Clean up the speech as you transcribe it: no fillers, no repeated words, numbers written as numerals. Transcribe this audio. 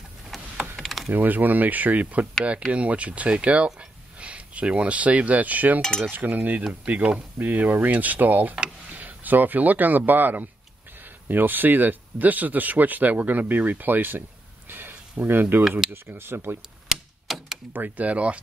You always want to make sure you put back in what you take out. So you want to save that shim because that's going to need to be reinstalled. So if you look on the bottom, you'll see that this is the switch that we're going to be replacing. What we're going to do is we're just going to simply break that off.